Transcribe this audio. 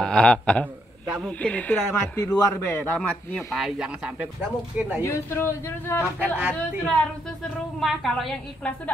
Dak mungkin itu dalam hati luar be, dalam hatinya, pai jangan sampai. Dak mungkin lah, yuk. Justru harus serumah. Kalau yang ikhlas tu dak.